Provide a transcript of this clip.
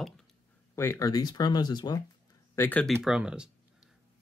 Wait, are these promos as well? They could be promos.